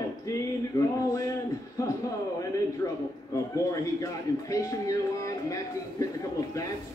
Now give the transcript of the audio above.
Dean all in. Oh, and in trouble. Oh, boy, he got impatient here, Lon. Matt Dean picked a couple of bad